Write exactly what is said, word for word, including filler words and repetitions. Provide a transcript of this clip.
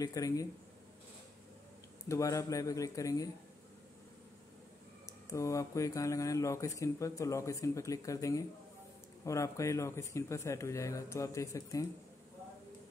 Click करेंगे, दोबारा apply पर क्लिक करेंगे। तो आपको ये कहाँ लगाना है, लॉक स्क्रीन पर, तो लॉक स्क्रीन पर क्लिक कर देंगे और आपका ये लॉक स्क्रीन पर सेट हो जाएगा। तो आप देख सकते हैं।